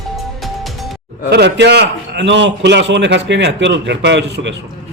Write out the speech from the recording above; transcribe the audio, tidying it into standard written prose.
Sir, હત્યાનો ખુલાસો અને ખાસ કરીને હત્યારો ઝડપાયો છે, શું કહેશો?